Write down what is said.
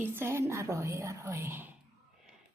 แสนอร่อยอร่อย